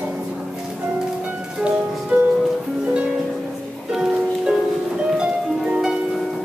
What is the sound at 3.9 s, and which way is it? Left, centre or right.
Music, centre.